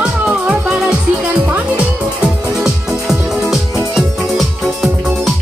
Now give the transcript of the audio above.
Or Balagsikan family.